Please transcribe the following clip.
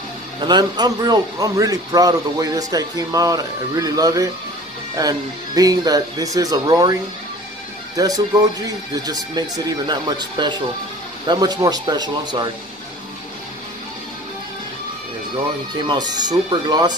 And I'm really proud of the way this guy came out. I really love it. And being that this is a roaring DesuGoji, it just makes it even that much special. That much more special, I'm sorry. There you go. He came out super glossy.